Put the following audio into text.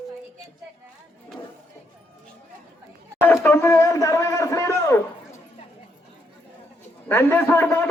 9000 ధర్మగారు Srinu. Nandeeswarudu.